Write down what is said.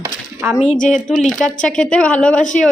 আমি যেহেতু লিকার চা খেতে ভালোবাসি।